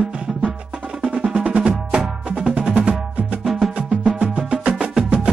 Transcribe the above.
(no speech)